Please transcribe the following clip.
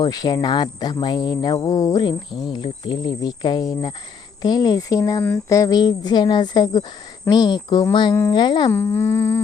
పోషణార్థమైన ఊరి నీలు తెలివికైన తెలిసినంత విద్యనసగు నీకు మంగళం.